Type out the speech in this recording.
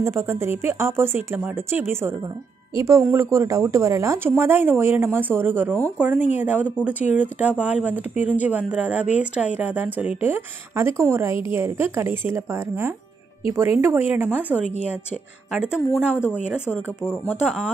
இந்த பக்கம் திருப்பி ஆப்போசிட்டில் மடித்து இப்படி சொருகணும். இப்போ உங்களுக்கு ஒரு டவுட்டு வரலாம், சும்மா தான் இந்த ஒயரை நம்ம சொருகிறோம், குழந்தைங்க ஏதாவது பிடிச்சி இழுத்துட்டா வால் வந்துட்டு பிரிஞ்சு வந்துடாதா, வேஸ்ட் ஆயிராதான்னு சொல்லிட்டு அதுக்கும் ஒரு ஐடியா இருக்குது, கடைசியில் பாருங்கள். இப்போ 2 ஒயரை நம்ம சொருகியாச்சு. அடுத்து மூணாவது ஒயரை சொருக போகிறோம். மொத்தம்